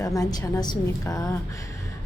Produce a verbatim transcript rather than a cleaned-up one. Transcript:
많지 않았습니까?